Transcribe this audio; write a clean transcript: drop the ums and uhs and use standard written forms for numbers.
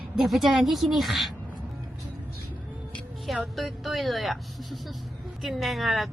เดี๋ยวไปเจอกันที่คลินิกค่ะ เคี้ยวตุ้ยๆเลยอ่ะ กินยังไงล่ะ